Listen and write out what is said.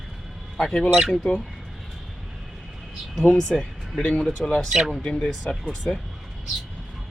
পাখিগুলা কিন্তু ধুমছে ব্রিডিং মোডে চলে আসছে এবং ডিম দিয়ে স্টার্ট করছে।